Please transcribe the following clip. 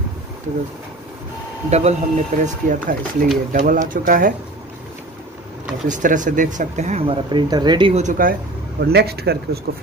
तो डबल हमने प्रेस किया था इसलिए ये डबल आ चुका है। और इस तरह से देख सकते हैं हमारा प्रिंटर रेडी हो चुका है। और नेक्स्ट करके उसको।